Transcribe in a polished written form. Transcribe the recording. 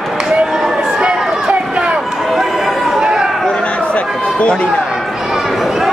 49 seconds. 49.